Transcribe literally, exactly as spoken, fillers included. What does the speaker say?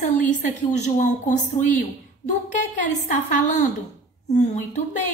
Lista que o João construiu, do que que ela está falando? Muito bem.